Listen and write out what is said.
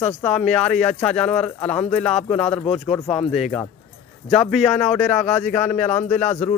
सस्ता, मियारी, अच्छा जानवर अल्हम्दुलिल्लाह आपको नादर बलोच गोट फार्म देगा। जब भी आना हो डेरा गाजी खान में, अल्हम्दुलिल्लाह ज़रूर।